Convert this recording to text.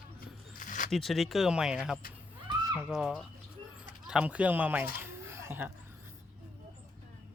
ติดสติกเกอร์ใหม่นะครับ แล้วก็ ทำเครื่องมาใหม่ นะฮะ